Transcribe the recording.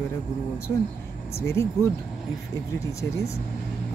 You are a guru also, and it's very good if every teacher is.